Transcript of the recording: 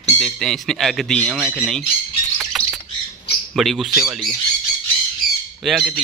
देखते हैं इसने एग दिए हुए हैं कि नहीं। बड़ी गुस्से वाली है। एग।